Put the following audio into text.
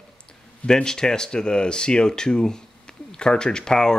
Bench test of the CO2 cartridge power.